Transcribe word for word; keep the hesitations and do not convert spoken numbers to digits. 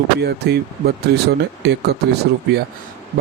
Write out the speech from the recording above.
રૂપિયાથી બત્રીસો ને એકત્રીસ રૂપિયા.